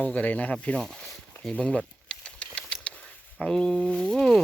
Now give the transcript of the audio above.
ก็เลยนะครับ พี่น้องนี่เบิ้งรถ เอา